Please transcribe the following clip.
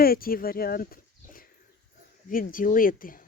Третій варіант — відділити.